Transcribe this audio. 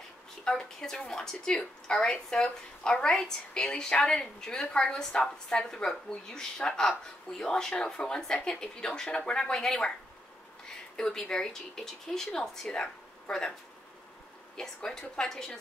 Our kids are wont to do. All right, so, all right, Bailey shouted and drew the car to a stop at the side of the road. Will you shut up? Will you all shut up for 1 second? If you don't shut up, we're not going anywhere. It would be very educational for them. Yes, going to a plantation is